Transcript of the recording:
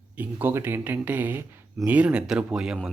ఇంకొకటి ఏంటంటే మీరు నిద్రపోయే ముందు.